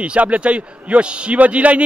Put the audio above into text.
हिसाबले चाहिँ यो शिवजीलाई नै।